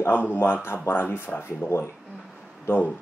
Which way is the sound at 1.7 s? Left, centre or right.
Left.